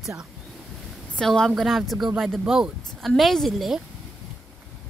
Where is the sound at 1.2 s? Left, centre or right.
Centre.